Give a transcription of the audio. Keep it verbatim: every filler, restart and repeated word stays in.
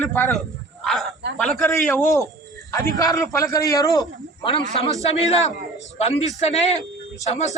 ప- ఆ- పలకరియవు, అధికారులు పలకరియరు. మనం సమస్య మీద స్పందిస్తేనే సమస్య.